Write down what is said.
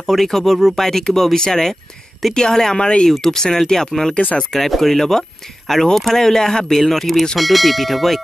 চাকৰি খবৰবোৰ পাই থাকিব বিচাৰে, তেতিয়াহ'লে আমাৰ এই ইউটিউব চেনেলটি আপোনালোকে ছাবস্ক্ৰাইব কৰি ল'ব আৰু সোঁফালে ওলাই অহা বেল নটিফিকেশ্যনটো টিপি থ'ব।